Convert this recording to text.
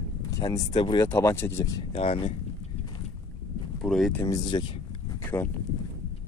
Kendisi de buraya taban çekecek. Yani burayı temizleyecek. Kön.